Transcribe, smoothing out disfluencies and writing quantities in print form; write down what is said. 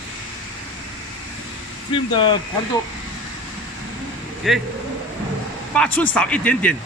Frame 的宽度，OK，8寸少一点点。